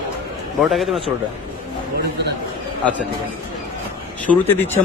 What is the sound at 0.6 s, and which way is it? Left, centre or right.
Speech, centre.